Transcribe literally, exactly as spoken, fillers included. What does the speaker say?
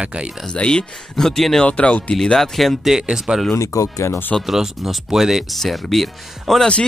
Paracaídas. De ahí no tiene otra utilidad, gente, es para lo único que a nosotros nos puede servir. Aún así,